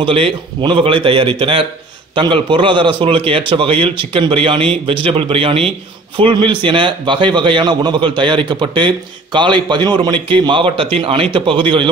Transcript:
முதலே உணவுகளை தயாரித்தனர். தங்கள் பொருளாதார சூழலுக்கு ஏற்ற வகையில் chicken biryani, vegetable biryani, full meals என வகை வகையான உணவுகள் தயாரிக்கப்பட்டு காலை 11 மணிக்கு மாவட்டத்தின் அனைத்து பகுதிகளிலும்.